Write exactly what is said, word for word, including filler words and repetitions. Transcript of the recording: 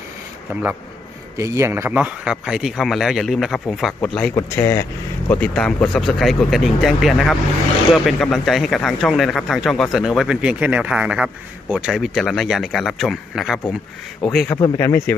สำหรับเจ๊เอี้ยงนะครับเนาะครับใครที่เข้ามาแล้วอย่าลืมนะครับ ผมฝากกดไลค์กดแชร์ กดติดตามกด Subscribe กดกระดิ่งแจ้งเตือนนะครับ เพื่อเป็นกำลังใจให้กับทางช่องเลยนะครับ ทางช่องก็เสนอไว้เป็นเพียงแค่แนวทางนะครับโปรดใช้วิจารณญาณในการรับชมนะครับผมโอเคครับเพื่อเป็นการไม่เสีย